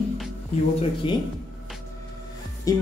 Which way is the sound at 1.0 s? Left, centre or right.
Left.